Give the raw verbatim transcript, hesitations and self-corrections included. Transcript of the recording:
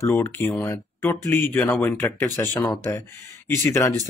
Upload किए हुए हैं। टोटली जो है ना वो इंटरेक्टिव सेशन होता है। इसी तरह जिस।